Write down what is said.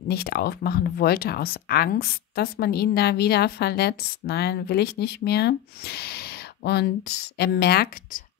nicht aufmachen wollte aus Angst, dass man ihn da wieder verletzt. Nein, will ich nicht mehr. Und er merkt